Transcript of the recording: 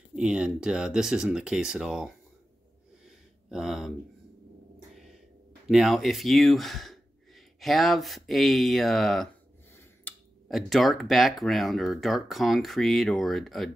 And this isn't the case at all. Now, if you have a dark background or dark concrete or a